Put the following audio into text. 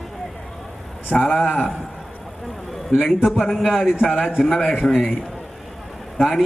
చాలా లెంగ్త్ పరంగా అది చాలా చిన్న వేషమే, కానీ.